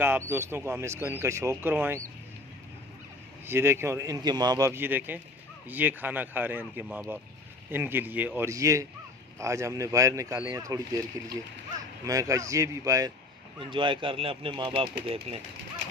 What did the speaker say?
आप दोस्तों को हम इसका इनका शौक़ करवाएं। ये देखें, और इनके माँ बाप ये देखें, ये खाना खा रहे हैं इनके माँ बाप इनके लिए। और ये आज हमने बाहर निकाले हैं थोड़ी देर के लिए। मैं कहा ये भी बाहर इंजॉय कर लें, अपने माँ बाप को देख लें।